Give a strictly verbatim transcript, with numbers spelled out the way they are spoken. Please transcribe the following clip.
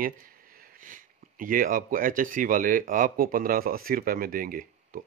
है। ये आपको H H C वाले आपको पंद्रह सौ अस्सी रुपये में देंगे। तो।